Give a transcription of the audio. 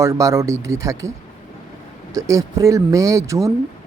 10-12 degree থাকে। তো April, মে, June.